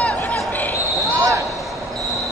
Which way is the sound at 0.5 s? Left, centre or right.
Left.